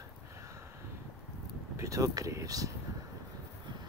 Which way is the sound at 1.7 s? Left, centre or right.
Right.